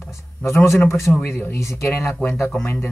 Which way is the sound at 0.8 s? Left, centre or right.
Left.